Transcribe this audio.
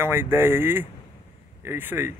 Uma ideia aí. É isso aí.